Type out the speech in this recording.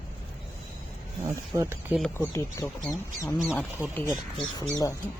அது பாட்டு கீழே கொட்டிகிட்ருக்கோம். அந்த மாதிரி கொட்டி கிடக்கு ஃபுல்லாக.